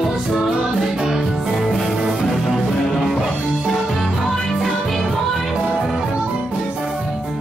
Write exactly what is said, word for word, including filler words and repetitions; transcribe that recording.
Tell me more, tell me more.